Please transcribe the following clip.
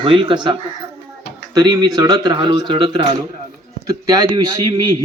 होईल कसा? तरी मी चढत राहिलो, चढत राहिलो. तर त्या दिवशी मी.